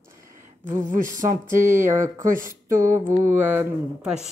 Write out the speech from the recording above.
Vous vous sentez costaud, vous passez.